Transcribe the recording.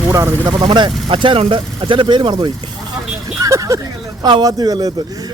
കൂടാണ് നിൽക്കുന്നത്. അപ്പോൾ നമ്മുടെ അച്ഛനുണ്ട്. അച്ഛന്റെ പേര് മറന്നുപോയി. ആ, മാത്യു കല്ലേത്ത്.